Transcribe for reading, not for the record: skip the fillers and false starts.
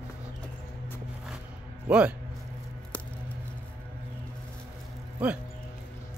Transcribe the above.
What? What?